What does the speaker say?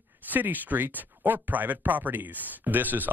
city streets, or private properties. This is